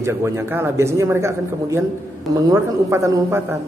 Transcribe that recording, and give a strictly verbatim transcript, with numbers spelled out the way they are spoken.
Jagoannya kalah, biasanya mereka akan kemudian mengeluarkan umpatan-umpatan.